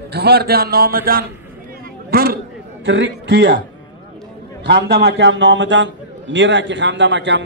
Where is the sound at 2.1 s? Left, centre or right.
Right.